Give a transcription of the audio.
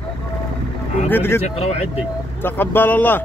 قد قد. تقرأوا عندي. تقبل الله.